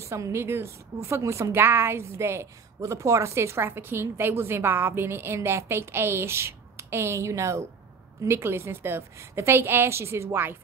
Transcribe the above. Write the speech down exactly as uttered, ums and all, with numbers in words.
Some niggas, fucking with some guys that was a part of sex trafficking. They was involved in it, and that fake Ash and, you know, Nicholas and stuff. The fake Ash is his wife.